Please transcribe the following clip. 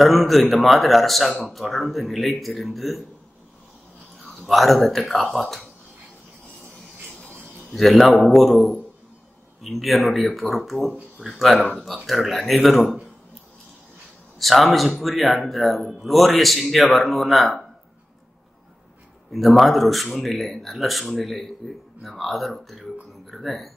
தொடர்ந்து இந்த மாதிரி அரசாங்கம் தொடர்ந்து நிலைத்திருந்து பாரதத்தை காப்பாற்றணும். இதெல்லாம் ஒவ்வொரு இந்தியனுடைய பொறுப்பும், குறிப்பாக நமது பக்தர்கள் அனைவரும். சாமிஜி கூறிய அந்த ஒரு குளோரியஸ் இந்தியா வரணும்னா இந்த மாதிரி ஒரு சூழ்நிலை, நல்ல சூழ்நிலைக்கு நம்ம ஆதரவு தெரிவிக்கணுங்கிறத.